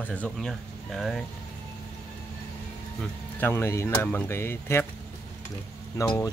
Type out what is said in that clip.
Sử dụng nhá. Đấy. Trong này thì làm bằng cái thép này, nâu.